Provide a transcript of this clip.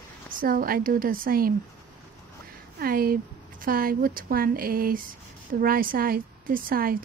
So I do the same. I find which one is the right side, this side.